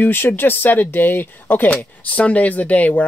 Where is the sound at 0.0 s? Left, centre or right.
Left.